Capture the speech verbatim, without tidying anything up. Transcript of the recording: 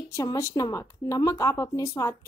एक चम्मच नमक। नमक आप अपने स्वाद के।